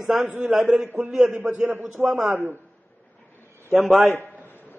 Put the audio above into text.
સાંજ સુધી લાઇબ્રેરી ખુલ્લી હતી. પછી એને પૂછવામાં આવ્યું, કેમ ભાઈ?